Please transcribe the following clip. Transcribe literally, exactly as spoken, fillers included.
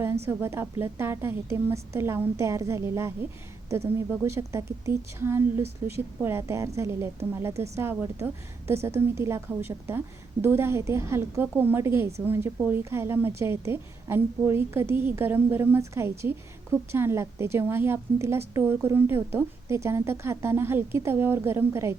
पोळ्यांसोबत आपलं ताट आहे ते मस्त लावून तयार झालेलं आहे. तर तुम्ही बघू शकता किती छान लुसलुशीत पोळ्या तयार झालेल्या आहेत. तुम्हाला जसं आवडतं तसं तुम्ही तिला खाऊ शकता. दूध आहे ते हलकं कोमट घ्यायचं, म्हणजे पोळी खायला मजा येते. आणि पोळी कधीही गरम गरमच खायची, खूप छान लागते. जेव्हाही आपण तिला स्टोअर करून ठेवतो त्याच्यानंतर खाताना हलकी तव्यावर गरम करायची.